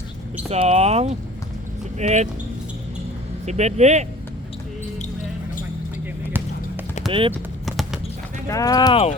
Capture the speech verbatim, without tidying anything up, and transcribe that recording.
สิบสอง สิบเอ็ด สิบเอ็ดวิ สิบ เก้า